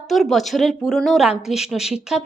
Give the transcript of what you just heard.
বছরের পুরনো রামকৃষ্ণ শিক্ষা।